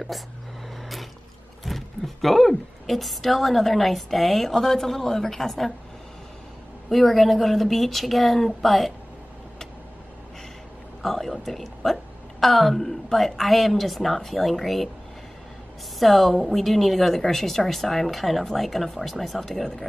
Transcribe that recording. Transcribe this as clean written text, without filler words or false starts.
It's good. It's still another nice day, although it's a little overcast now. We were gonna go to the beach again, but Ollie looked at me. What? But I am just not feeling great. So we do need to go to the grocery store, so I'm kind of like gonna force myself to go to the grocery